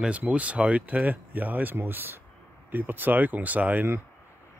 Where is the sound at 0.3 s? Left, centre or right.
Right.